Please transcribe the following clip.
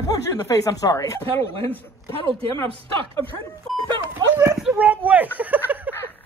Punch you in the face, I'm sorry. Pedal, Linz. Pedal, damn it, I'm stuck. I'm trying to pedal. Oh, that's the wrong way.